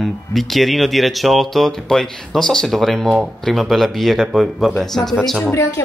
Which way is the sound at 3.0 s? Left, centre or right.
Centre.